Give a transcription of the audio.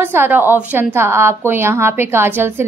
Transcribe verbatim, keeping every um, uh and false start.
सारा ऑप्शन था आपको यहाँ पे काजल से।